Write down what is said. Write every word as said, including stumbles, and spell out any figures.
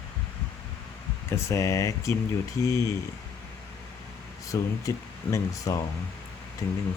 กระแสกินอยู่ที่ ศูนย์จุดหนึ่งสอง ถึง